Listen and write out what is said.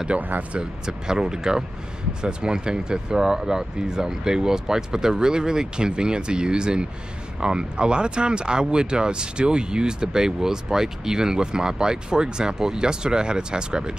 I don't have to pedal to go. So that's one thing to throw out about these BaiWheelz bikes, but they're really, really convenient to use. And a lot of times I would still use the BaiWheelz bike even with my bike. For example, yesterday I had a TaskRabbit.